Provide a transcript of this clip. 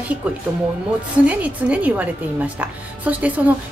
低いともう常に常に言われていました。そしてその